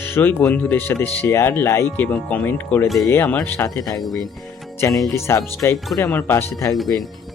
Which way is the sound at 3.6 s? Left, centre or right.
Left.